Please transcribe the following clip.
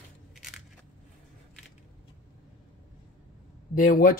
Then what